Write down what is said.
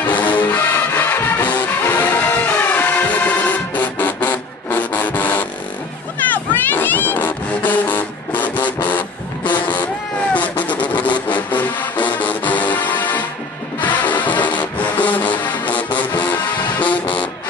Come on, Brandy!